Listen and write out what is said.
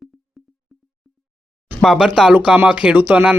બાબર તાલુકામાં ખેડૂતોના